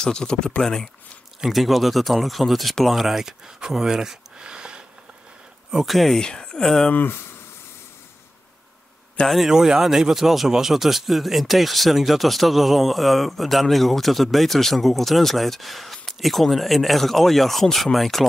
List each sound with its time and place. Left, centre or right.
0.0 s speech: centre
1.4 s speech: centre
5.7 s speech: centre
6.1 s speech: centre
6.9 s speech: left
9.3 s speech: centre